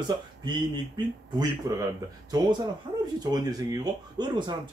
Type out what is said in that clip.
그래서 비익빈 부익부라고 합니다. 좋은 사람 한없이 좋은 일이 생기고 어려운 사람.